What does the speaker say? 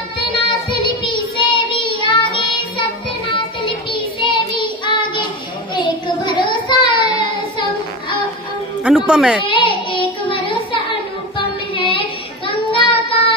सप्तनाथ लिपि से भी आगे, सप्तनाथ लिपि से भी आगे, एक भरोसा अनुपम है, एक भरोसा अनुपम है। गंगा का।